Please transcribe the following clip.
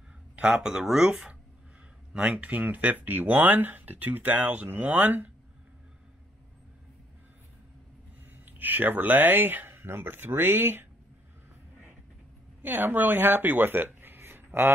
Top of the roof, 1951 to 2001. Chevrolet, number 3. Yeah, I'm really happy with it.